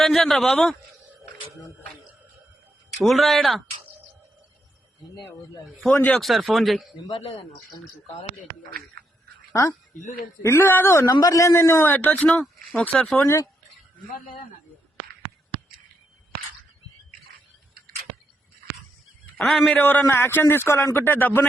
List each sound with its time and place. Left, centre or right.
0.0 s a man's voice: centre
3.0 s a man's voice: centre
6.1 s a man's voice: centre
9.5 s a man's voice: left
11.9 s speech: left
13.1 s a man's voice: left
19.4 s a man's voice: centre
19.6 s a man's voice: left